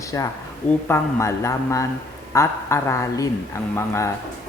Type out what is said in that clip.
Upang malaman at aralin ang mga